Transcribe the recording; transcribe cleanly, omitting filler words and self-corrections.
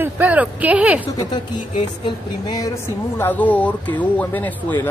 Pedro, ¿qué es esto? Esto que está aquí es el primer simulador que hubo en Venezuela.